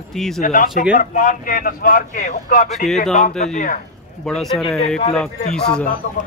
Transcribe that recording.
30,000, ठीक है, 6 दांत है जी, बड़ा सारा है, 1,30,000।